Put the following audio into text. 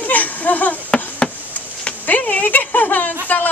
Big.